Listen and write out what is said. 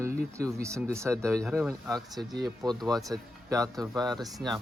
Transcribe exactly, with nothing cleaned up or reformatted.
вісімдесят дев'ять гривень. Акція діє по двадцять п'яте вересня.